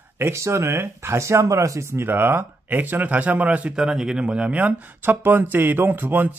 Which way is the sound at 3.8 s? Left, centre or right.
Centre.